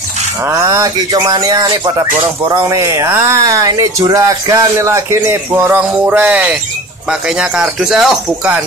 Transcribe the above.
Ah, Kicau Mania nih pada borong-borong nih. Ah, ini juragan nih lagi nih, borong murai. Pakainya kardus. Oh, bukan.